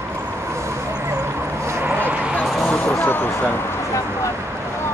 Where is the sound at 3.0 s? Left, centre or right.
Left.